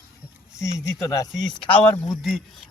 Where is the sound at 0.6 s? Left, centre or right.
Left.